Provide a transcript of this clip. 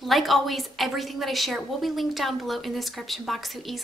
Like always, everything that I share will be linked down below in the description box so easily.